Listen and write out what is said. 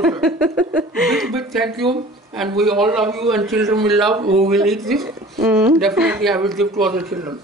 Big, big thank you. And we all love you, and children will love who will eat this. Definitely I will give to other children.